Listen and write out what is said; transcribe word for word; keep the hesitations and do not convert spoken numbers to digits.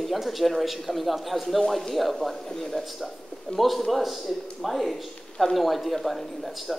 The younger generation coming up has no idea about any of that stuff. And most of us at my age have no idea about any of that stuff.